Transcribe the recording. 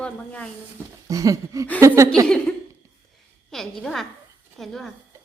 ก้อนบางใหญ่หนึ่ง กิน เห็นกินด้วยค่ะ เห็นด้วยค่ะ